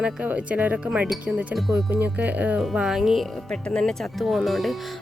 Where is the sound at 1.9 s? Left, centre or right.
Right.